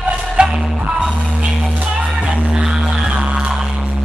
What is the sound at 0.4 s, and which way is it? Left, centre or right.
Music, right.